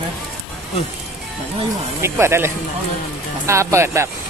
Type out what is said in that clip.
มิกเปิดได้เลย เปิดแบบ